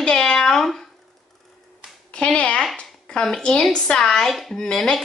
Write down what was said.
Down, connect, come inside, mimic.